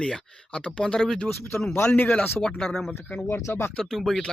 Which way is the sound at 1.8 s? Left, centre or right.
Left.